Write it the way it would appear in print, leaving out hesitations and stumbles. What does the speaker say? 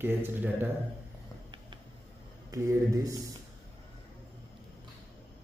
Cached data, clear this.